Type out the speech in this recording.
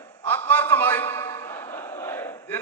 ആത്മാർത്ഥമായും.